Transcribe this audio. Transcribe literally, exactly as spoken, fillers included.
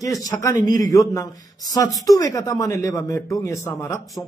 Case छकानी मीरी योत नांग सचतु वे कता माने लेबा मेट्रो nge समारक।